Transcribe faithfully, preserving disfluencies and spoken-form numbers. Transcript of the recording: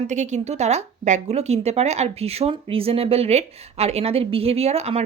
থেকে কিন্তু তারা ব্যাগগুলো কিনতে পারে, আর ভীষণ রিজনেবল রেট, আর এনাদের বিহেভিয়ারও আমার।